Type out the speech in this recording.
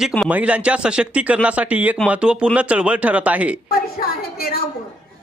महिलांच्या सशक्तीकरणासाठी एक महत्त्वपूर्ण चळवळ ठरत आहे. वर्ष आहे 13वं.